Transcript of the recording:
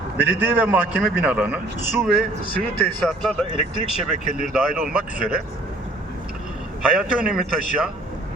Belediye ve mahkeme binalarının su ve sıvı tesisatlarla elektrik şebekeleri dahil olmak üzere hayati önemi taşıyan